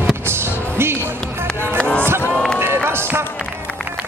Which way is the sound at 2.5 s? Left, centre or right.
Right.